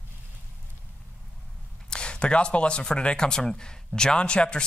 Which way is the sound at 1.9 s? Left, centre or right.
Centre.